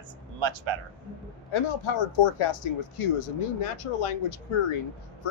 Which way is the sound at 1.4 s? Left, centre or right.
Left.